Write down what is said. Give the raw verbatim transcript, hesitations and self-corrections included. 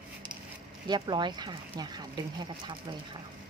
เรียบร้อยค่ะ เนี่ยค่ะ ดึงให้กระชับเลยค่ะ